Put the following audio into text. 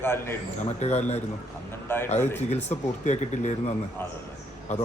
കാലിനായിരുന്നു. മറ്റേ കാലിനായിരുന്നു. അന്നുണ്ടായിരുന്നത്. അത് ചികിത്സ പൂർത്തിയാക്കിയിട്ടില്ലായിരുന്നു അന്ന്. അതെ.